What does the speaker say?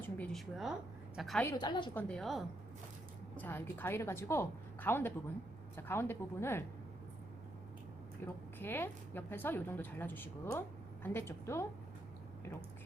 준비해 주시고요. 자, 가위로 잘라줄 건데요. 자, 여기 가위를 가지고 가운데 부분, 자, 가운데 부분을 이렇게 옆에서 요 정도 잘라주시고 반대쪽도 이렇게.